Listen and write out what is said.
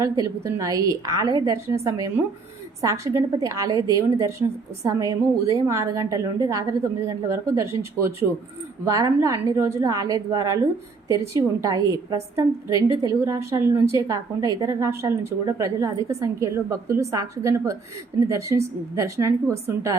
తెలుపుతున్నాయి. ఆలయ దర్శన సమయము: సాక్షి గణపతి ఆలయ దేవుని దర్శన సమయము ఉదయం 6 గంటల నుండి రాత్రి 9 గంటల వరకు దర్శించుకోవచ్చు. వారంలో అన్ని రోజులు ఆలయ ద్వారాలు తెరిచి ఉంటాయి. ప్రస్తుతం రెండు తెలుగు రాష్ట్రాల నుంచే కాకుండా ఇతర రాష్ట్రాల నుంచి కూడా ప్రజలు అధిక సంఖ్యలో భక్తులు సాక్షి గణపతిని దర్శనానికి వస్తుంటారు.